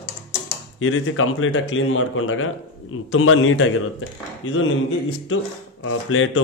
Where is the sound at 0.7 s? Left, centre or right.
Left.